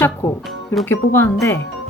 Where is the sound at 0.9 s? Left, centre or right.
Left.